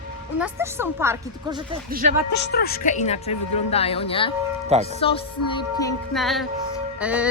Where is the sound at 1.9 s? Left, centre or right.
Right.